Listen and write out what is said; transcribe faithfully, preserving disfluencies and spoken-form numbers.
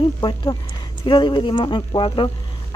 Impuestos. Si lo dividimos en cuatro.